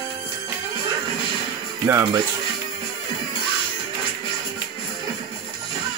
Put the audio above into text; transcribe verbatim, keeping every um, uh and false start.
Not much.